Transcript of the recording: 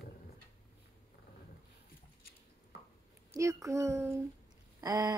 りゅうくん。